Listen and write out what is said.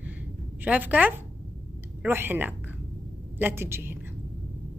شايف كيف؟ روح هناك، لا تجي هنا.